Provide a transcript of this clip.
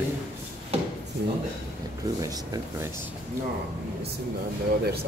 Sí. Clubes, clubes. No, it's on the other side.